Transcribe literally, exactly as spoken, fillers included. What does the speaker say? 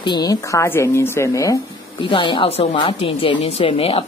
ပြီးရင်ခါးကျယ်မျဉ်းဆွဲမယ်။ပြီးတော့ရင်အောက်ဆုံးမှာတင်ကျယ်မျဉ်းဆွဲမယ်။